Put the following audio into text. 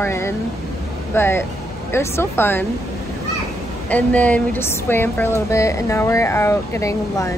In, but it was still fun. And then we just swam for a little bit, and now we're out getting lunch.